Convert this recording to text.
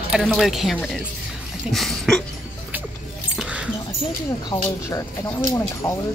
I don't know where the camera is. I think. No, I feel like these are collared shirts. I don't really want a collared.